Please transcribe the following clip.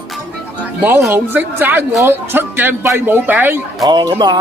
網紅星爭我出鏡費冇俾。哦，咁啊。